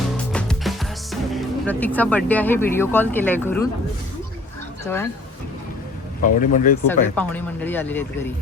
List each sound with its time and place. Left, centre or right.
0.3 s music: centre
6.2 s speech: left
6.8 s speech: centre